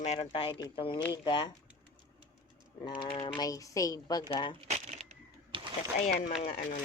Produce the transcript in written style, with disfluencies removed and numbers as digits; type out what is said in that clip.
Meron tayo ditong miga na may save baga. Tapos ayan mga ano.